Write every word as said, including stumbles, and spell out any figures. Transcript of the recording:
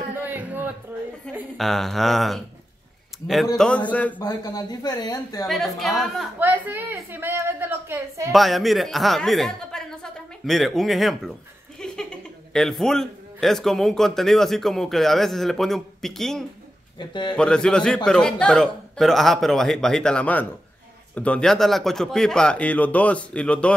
No en otro, dice. Ajá. No, Entonces va a ser canal diferente a los Pero es que demás. Vamos. Pues sí, sí, media vez de lo que sea. Vaya, mire, ajá, Sí, se hace mire. Algo para nosotros mismos. Mire, un ejemplo. El full es como un contenido así como que a veces se le pone un piquín, Este, por decirlo así, pero, pero, pero, ajá, pero bajita la mano. Donde anda la cochopipa y los dos, y los dos.